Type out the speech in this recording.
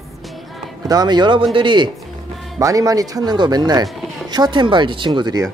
그 다음에 여러분들이 많이 많이 찾는 거 맨날 슈와텐발디 친구들이에요.